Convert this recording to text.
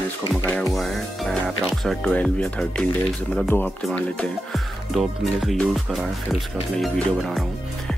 इसको मंगाया हुआ है अप्रॉक्स 12 या 13 डेज़, मतलब 2 हफ्ते मान लेते हैं। 2 हफ्ते मैंने इसको यूज़ करा है, फिर उसके बाद मैं ये वीडियो बना रहा हूँ।